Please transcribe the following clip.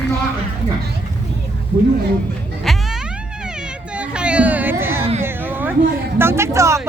เอ๊ะเจอใครเอ่ยเจอโอ๊ยต้องจักจอก